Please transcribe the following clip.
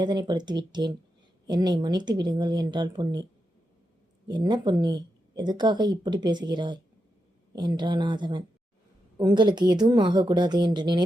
வேதனைப்படுத்திவிட்டேன். என்னை மன்னித்து விடுங்கள் என்றாள் பொன்னி. என்ன பொன்னி, எதுக்காக இப்படி பேசுகிறாய் என்றான் ஆதவன். உங்களுக்கு எதுவும் ஆகக்கூடாது என்று.